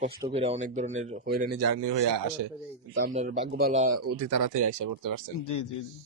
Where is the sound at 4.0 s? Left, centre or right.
Right.